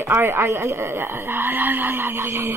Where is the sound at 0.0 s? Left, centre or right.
Right.